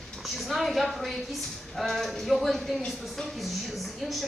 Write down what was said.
Чи знаю я про якісь його інтимні стосунки з іншими?